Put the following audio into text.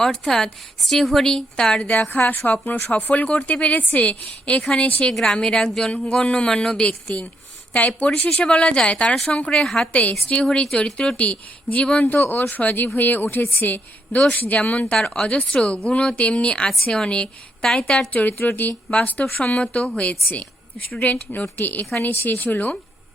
অর্থাৎ শ্রীহরি তার দেখা স্বপ্ন সফল করতে পেরেছে। এখানে সে গ্রামের একজন গণ্যমান্য ব্যক্তি। তাই পরিশেষে বলা যায়, তারাশঙ্করের হাতে শ্রীহরি চরিত্রটি জীবন্ত ও সজীব হয়ে উঠেছে। দোষ যেমন তার অজস্র, গুণও তেমনি আছে অনেক। তাই তার চরিত্রটি বাস্তবসম্মত হয়েছে। স্টুডেন্ট, নোটটি এখানে শেষ হলো।